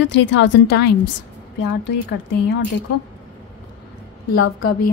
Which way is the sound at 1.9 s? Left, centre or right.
Left.